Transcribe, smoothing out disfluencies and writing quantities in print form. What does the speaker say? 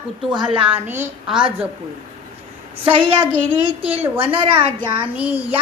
कुतूहलाने आज पुढे. सह्यगिरीतील वनराजाने.